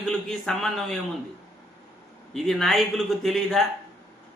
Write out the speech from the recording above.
సంబంధం ఏముంది? ఇది నాయకులకు తెలియదా?